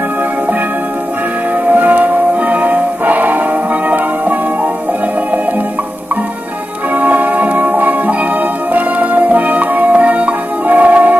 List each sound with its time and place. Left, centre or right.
1.7 s music: right
7.0 s music: right